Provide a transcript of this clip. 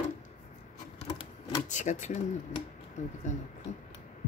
위치가 틀렸나 보네. 여기다 놓고.